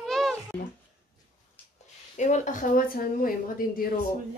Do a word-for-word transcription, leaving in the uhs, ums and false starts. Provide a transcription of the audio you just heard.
ايوا الأخوات، المهم غادي نديرو.